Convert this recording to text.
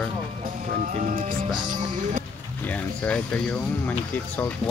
20 minutes ba. Yan, so ito yung Manquit Salt.